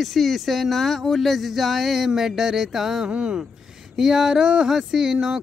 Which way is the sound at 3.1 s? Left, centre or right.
Right.